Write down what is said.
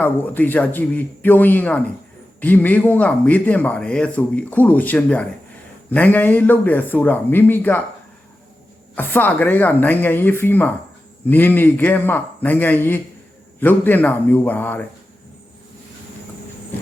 ကိုအသေအချာကြည့်ပြီးပြုံးရင်းကနေဒီမေးခွန်းကမေးသင့်ပါတယ်ဆိုပြီးအခုလိုရှင်းပြတယ်နိုင်ငံရေးလုပ်တယ်ဆိုတာမိမိကအစကတည်းကနိုင်ငံရေး field မှာနေနေခဲ့မှနိုင်ငံရေးလုပ်သင့်တာမျိုးပါတဲ့။